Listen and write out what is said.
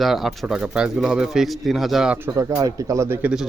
800 টাকা। প্রাইসগুলো হবে ফিক্সড 3800 টাকা। আরেকটি কালার দেখিয়ে দিচ্ছি।